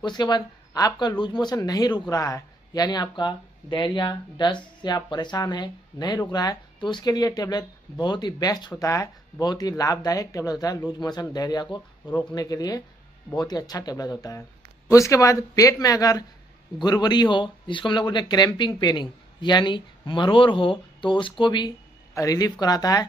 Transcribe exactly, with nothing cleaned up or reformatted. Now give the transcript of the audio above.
उसके बाद आपका लूज मोशन नहीं रुक रहा है, यानी आपका डायरिया डस्ट से आप परेशान है, नहीं रुक रहा है, तो उसके लिए टेबलेट बहुत ही बेस्ट होता है, बहुत ही लाभदायक टेबलेट होता है। Loose motion diarrhoea को रोकने के लिए बहुत ही अच्छा टेबलेट होता है। उसके बाद पेट में अगर गुड़बड़ी हो, जिसको हम लोग बोलते हैं क्रैम्पिंग पेनिंग, यानी मरोड़ हो, तो उसको भी रिलीफ कराता है।